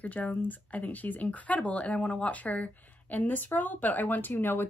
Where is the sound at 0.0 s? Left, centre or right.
Left.